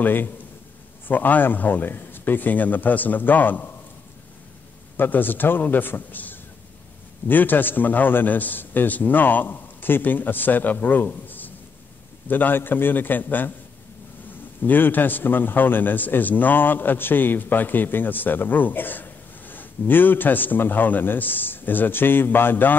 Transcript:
Holy, for I am holy, speaking in the person of God. But there's a total difference. New Testament holiness is not keeping a set of rules. Did I communicate that? New Testament holiness is not achieved by keeping a set of rules. New Testament holiness is achieved by dying.